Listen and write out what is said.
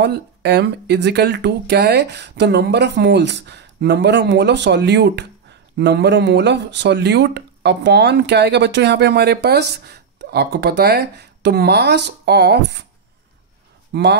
M is equal to क्या है, तो number of moles, number of mole of solute, number of mole of solute upon क्या आएगा बच्चों यहाँ पे हमारे पास, आपको पता है, तो मास ऑफ